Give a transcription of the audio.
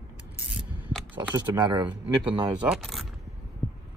So it's just a matter of nipping those up.